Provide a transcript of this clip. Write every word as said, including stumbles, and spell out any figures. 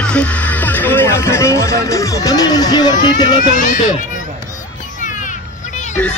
यासाठी कमी उंचीवरती त्याला तो उडवतोय.